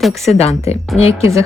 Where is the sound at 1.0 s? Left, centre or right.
Left.